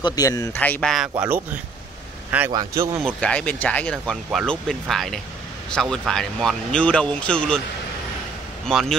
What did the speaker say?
Có tiền thay ba quả lốp thôi, hai quả trước với một cái bên trái kia, còn quả lốp bên phải này, sau bên phải này mòn như đầu ông sư luôn, mòn như.